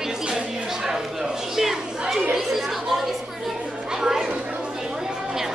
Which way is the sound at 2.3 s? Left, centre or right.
Centre.